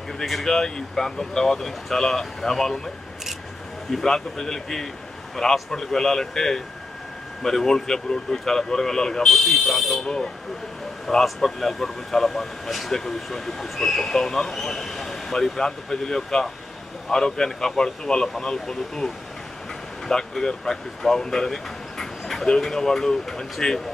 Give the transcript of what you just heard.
దగ్గర దగ్గరగా ఈ ప్రాంతం తర్వాత నుంచి చాలా గ్రామాలు ఉన్నాయి. ఈ ప్రాంత ప్రజలకి మరి హాస్పిటల్కి వెళ్ళాలంటే మరి old club road చాలా దూరం వెళ్ళాలి కాబట్టి ఈ ప్రాంతంలో మరి హాస్పిటల్ నెలకొల్పడం చాలా మంచి దగ్గర విషయం అని చెప్పేసి కూడా చెప్తా ఉన్నాను. మరి ఈ ప్రాంత ప్రజల యొక్క ఆరోగ్యాన్ని కాపాడుతూ వాళ్ళ మనాలు పొందుతూ డాక్టర్ గారు ప్రాక్టీస్ బాగుండాలని, అదేవిధంగా వాళ్ళు మంచి.